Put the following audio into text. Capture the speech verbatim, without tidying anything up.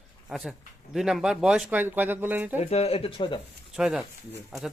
আচ্ছা, দুই নাম্বার। বয়স কয় কয় দাঁত বলেন এটা? এটা এটা ছয় দাঁত। ছয় দাঁত। আচ্ছা।